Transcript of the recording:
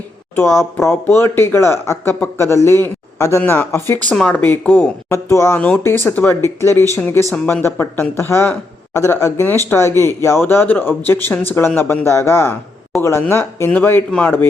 ಮತ್ತು ಆ ಪ್ರಾಪರ್ಟಿಗಳ ಅಕ್ಕಪಕ್ಕದಲ್ಲಿ ಅದನ್ನು ಅಫಿಕ್ಸ್ ಮಾಡಬೇಕು. ಮತ್ತು ಆ ನೋಟಿಸ್ ಅಥವಾ ಡಿಕ್ಲರೇಷನ್ಗೆ ಸಂಬಂಧಪಟ್ಟಂತಹ ಅದರ ಅಗ್ನೆಸ್ಟ್ ಆಗಿ ಯಾವುದಾದ್ರೂ ಅಬ್ಜೆಕ್ಷನ್ಸ್ಗಳನ್ನು ಬಂದಾಗ ಅವುಗಳನ್ನು ಇನ್ವೈಟ್ ಮಾಡಬೇಕು.